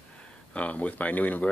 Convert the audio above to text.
With my new inverter.